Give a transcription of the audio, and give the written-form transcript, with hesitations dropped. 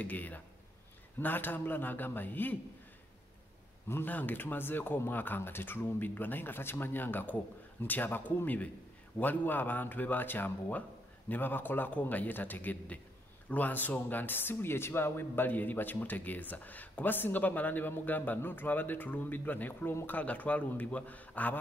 Tegeera n'atambula n'agamba, "Yi munange, tumazeeko omwaka nga tetulumbiddwa," naye nga takimanyangako nti abakuumi be waliwo abantu be bakyambuwa ne babakolako nga ye tategedde, lwa nsonga nti si buli ekibaawo ebbali eri bakimutegeeza, kuba singa bamala ne bamugamba, "No, twabadde tulumbiddwa, naye ku Lwomukaaga twalumbibwa." Aba.